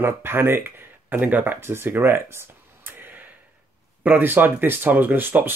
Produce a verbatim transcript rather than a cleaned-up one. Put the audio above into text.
And I'd panic and then go back to the cigarettes. But I decided this time I was gonna stop.